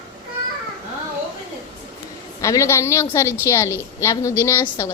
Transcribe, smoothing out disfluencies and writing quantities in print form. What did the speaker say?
అవిలకి అన్నీ ఒకసారి ఇచ్చేయాలి, లేకపోతే నువ్వు తినేస్తావు.